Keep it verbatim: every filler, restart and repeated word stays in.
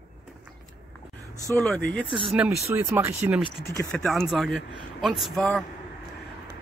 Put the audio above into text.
So Leute, jetzt ist es nämlich so, jetzt mache ich hier nämlich die dicke, fette Ansage. Und zwar...